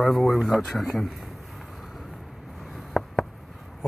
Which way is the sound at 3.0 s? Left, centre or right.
Centre.